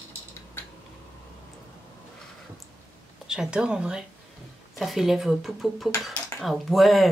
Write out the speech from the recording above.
J'adore en vrai. Ça fait lèvres poup poup poup. Ah ouais.